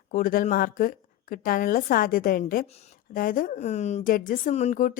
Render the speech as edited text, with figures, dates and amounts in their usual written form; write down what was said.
കൂടുതൽ മാർക്ക് കിട്ടാനുള്ള സാധ്യതയുണ്ട്. അതായത് ജഡ്ജസ് മുൻകൂട്ടി.